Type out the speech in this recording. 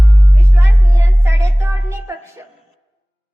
विश्वसनीय, सडेतोड, निपक्ष.